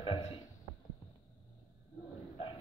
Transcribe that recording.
Betsy.